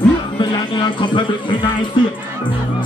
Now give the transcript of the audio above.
Millionaire couple brick in I see.